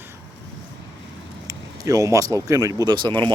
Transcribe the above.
Його масло вкинуть, буде все нормально.